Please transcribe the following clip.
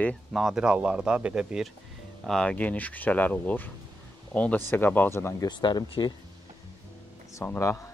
Nadir hallarda belə bir geniş küçələr olur. Onu da sizə qabaqcadan göstərim ki, sonra.